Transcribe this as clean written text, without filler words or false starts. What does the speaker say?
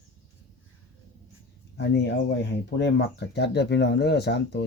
อันนี้เอาไว้ให้ผู้ได้มักกะจัดเด้อพี่น้องเด้อสามตัว